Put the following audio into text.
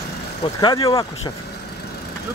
Od kad je ovako, šef?